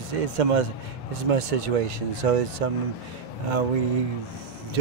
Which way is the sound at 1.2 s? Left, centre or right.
Right.